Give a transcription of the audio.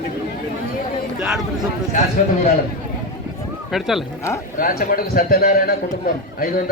శాశ్వత విరాళం. పెడతాలే. రాచమడుగు సత్యనారాయణ కుటుంబం 500.